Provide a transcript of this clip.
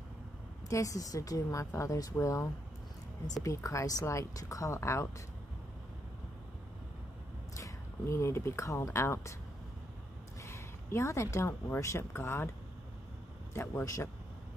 This is to do my Father's will, and to be Christ-like, to call out. You need to be called out. Y'all that don't worship God, that worship.